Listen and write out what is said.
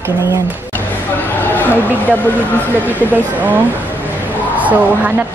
Okay na yan. May Big W din sila dito, guys, oh. So, hanap.